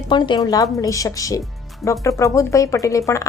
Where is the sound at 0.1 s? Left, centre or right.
Left.